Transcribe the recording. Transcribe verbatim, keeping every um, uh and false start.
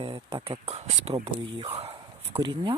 Так як спробую їх вкоріняти.